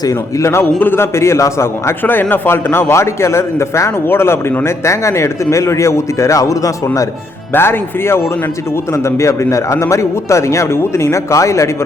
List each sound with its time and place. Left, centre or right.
0.3 s a man's voice: left
2.0 s a man's voice: left
7.5 s a man's voice: left